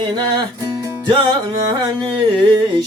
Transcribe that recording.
Cananı.